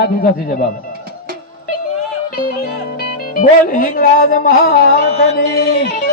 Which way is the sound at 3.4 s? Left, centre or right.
Left.